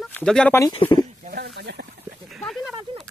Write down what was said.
जल्दी आनो पानी।